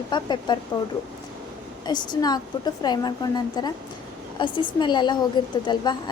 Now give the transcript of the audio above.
ಸ್ವಲ್ಪ pepper powder ಇಷ್ಟನ್ನು ಹಾಕ್ಬಿಟ್ಟು ಫ್ರೈ ಮಾಡ್ಕೊಂಡ ನಂತರ ಹಸಿ ಸ್ಮೆಲ್ಲೆಲ್ಲ ಹೋಗಿರ್ತದಲ್ವ.